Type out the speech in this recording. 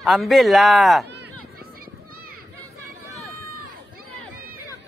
Ambillah.